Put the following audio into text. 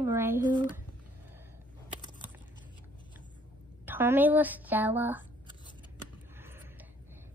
Abreu, Tommy La Stella.